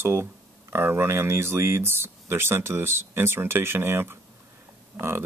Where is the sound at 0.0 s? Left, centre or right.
Right.